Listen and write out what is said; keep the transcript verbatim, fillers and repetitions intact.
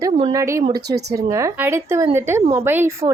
முன்னாடியே முடிச்சு வச்சுருங்க. அடுத்து வந்துட்டு மொபைல் ஃபோன்.